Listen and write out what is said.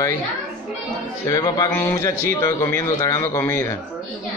Ahí. Se ve papá como un muchachito comiendo, tragando comida.